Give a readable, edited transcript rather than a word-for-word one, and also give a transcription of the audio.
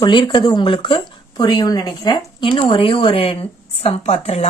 சொல்லியிருக்கிறது உங்களுக்கு புரியும்னு நினைக்கிறேன். இன்னும் ஒரே ஒரு சம் பார்த்துடலாம்.